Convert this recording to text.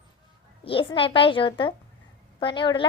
येच नाही पाहिजे होतं, पण एवढं.